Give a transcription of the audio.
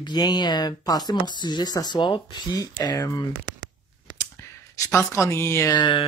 Bien passé mon sujet ce soir, puis je pense qu'on est